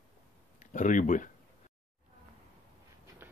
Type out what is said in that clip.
Рыбы.